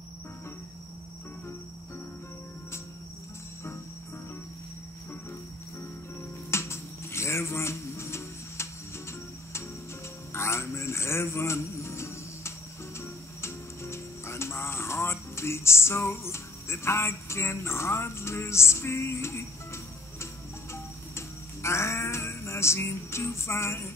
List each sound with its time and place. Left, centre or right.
6.5 s a sound: left
10.3 s music: left
21.6 s music: left